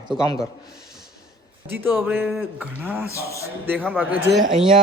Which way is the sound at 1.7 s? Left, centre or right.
Centre.